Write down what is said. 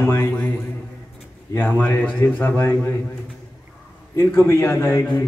आएंगे या हमारे एसडीएम साहब आएंगे, इनको भी याद आएगी।